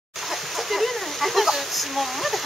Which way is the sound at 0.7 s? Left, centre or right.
Centre.